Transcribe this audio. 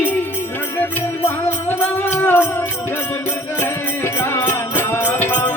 નગરી મારા જબ લગેગા.